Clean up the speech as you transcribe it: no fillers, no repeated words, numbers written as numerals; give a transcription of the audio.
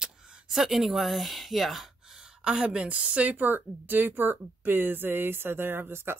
So anyway, yeah, I have been super duper busy. So there, I've just got